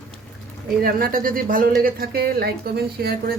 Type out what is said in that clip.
এই রান্নাটা যদি ভালো লেগে থাকে like, comment, share করে।